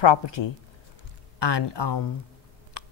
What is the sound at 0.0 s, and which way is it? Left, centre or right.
A woman's voice, left.